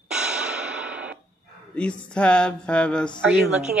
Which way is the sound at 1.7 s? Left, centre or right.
Centre.